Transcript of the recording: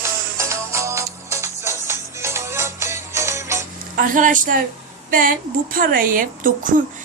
Arkadaşlar, ben bu parayı 9.